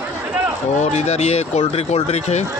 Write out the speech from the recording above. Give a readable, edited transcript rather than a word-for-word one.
और इधर ये कोल्ड ड्रिंक है।